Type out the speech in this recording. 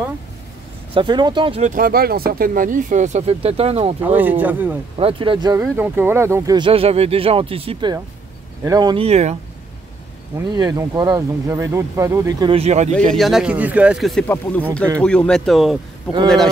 Ça fait longtemps que je le trimballe dans certaines manifs, ça fait peut-être un an, tu vois. Ah oui, j'ai déjà vu, ouais. Voilà, tu l'as déjà vu, donc voilà, donc ça j'avais déjà anticipé. Hein. Et là, on y est. Hein. On y est, donc voilà, donc j'avais d'autres panneaux d'écologie radicalisée. Il y en a qui disent que est-ce que c'est pas pour nous foutre la trouille au mettre pour qu'on ait la